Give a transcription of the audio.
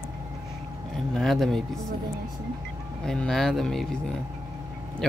É nada, Meivezinha. É nada, Meivezinha.